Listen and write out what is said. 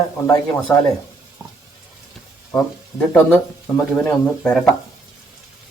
ഉണ്ടാക്കിയ മസാലയാണ്. അപ്പം ഇതിട്ടൊന്ന് നമുക്കിവനെ ഒന്ന് പെരട്ടാം.